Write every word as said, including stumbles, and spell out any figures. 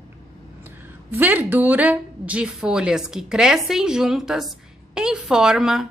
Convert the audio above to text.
Verdura de folhas que crescem juntas em forma